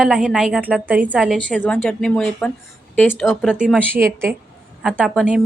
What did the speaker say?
आहे, नाही घातलात तरी चालेल. शेजवान चटणीमुळे पण टेस्ट अप्रतिम अशी येते. आता आपण हे.